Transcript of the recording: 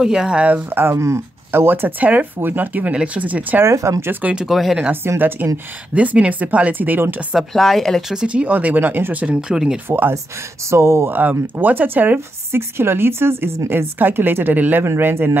Here I have a water tariff. We're not given electricity tariff. I'm just going to go ahead and assume that in this municipality they don't supply electricity, or they were not interested in including it for us. So water tariff, 6 kiloliters is calculated at 11 rand and